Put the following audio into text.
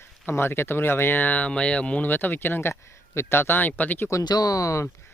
நம்ம அதுக்கேற்ற மாதிரி அவன் 3 பேர்த்த விற்கணுங்க. விற்றா தான் இப்போதைக்கு கொஞ்சம்.